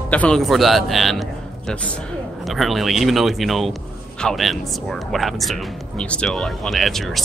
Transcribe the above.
Definitely looking forward to that, and just apparently, like, even though if you know how it ends or what happens to him, you still like on the edge of your